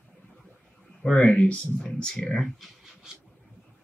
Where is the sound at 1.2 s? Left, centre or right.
Left.